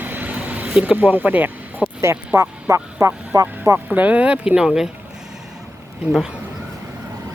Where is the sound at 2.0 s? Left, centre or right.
Right.